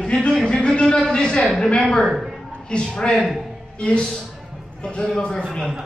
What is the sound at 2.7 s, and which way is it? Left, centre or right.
Speech, centre.